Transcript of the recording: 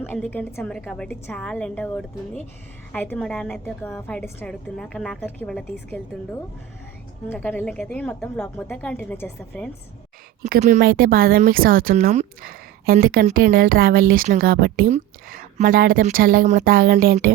ఎందుకంటే సమ్మర్ కాబట్టి చాలా ఎండ కొడుతుంది. అయితే మా డాడీ అయితే ఒక 5 డేస్ అడుగుతున్నా, కానీ ఆఖరికి ఇవాళ తీసుకెళ్తుండు. ఇంకా అక్కడ వెళ్ళకైతే మొత్తం బ్లాగ్ మొత్తం కంటిన్యూ చేస్తా ఫ్రెండ్స్. ఇంకా మేమైతే బాదం మిక్స్ అవుతున్నాం, ఎందుకంటే ఎండలు ట్రావెల్ చేసినాం కాబట్టి. మా డాడీ అయితే చల్లగా మనం తాగండి అంటే.